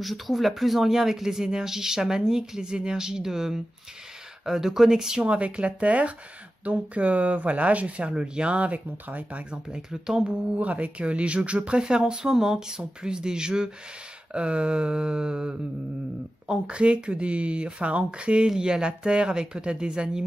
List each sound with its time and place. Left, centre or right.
0.0 s speech: centre
5.3 s speech: right
9.5 s speech: centre
10.5 s speech: right